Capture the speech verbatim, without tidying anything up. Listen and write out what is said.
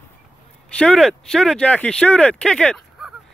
Shoot it! Shoot it, Jackie! Shoot it! Kick it!